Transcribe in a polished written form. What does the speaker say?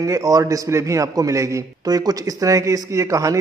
और डिस्प्ले भी आपको मिलेगी। तो ये कुछ इस तरह की इसकी ये कहानी।